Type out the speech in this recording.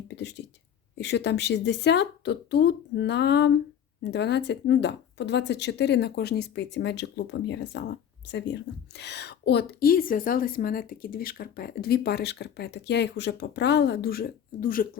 Підождіть. Якщо там 60, то тут на 12, ну да, по 24 на кожній спиці. Magic Loop я в'язала. Все вірно. От, і зв'язались в мене такі дві пари шкарпеток. Я їх вже попрала, дуже, дуже.